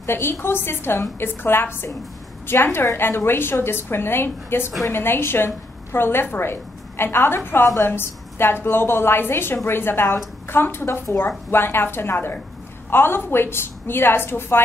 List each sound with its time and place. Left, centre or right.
0.0 s a woman's voice: left